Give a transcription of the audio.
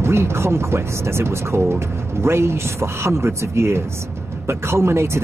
Reconquest, as it was called, raged for hundreds of years, but culminated